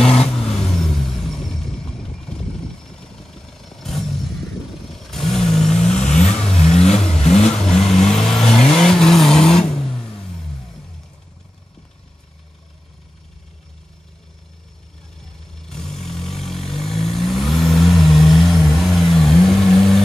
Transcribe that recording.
(no speech)